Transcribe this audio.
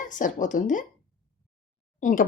సరిపోతుంది. ఇంకా.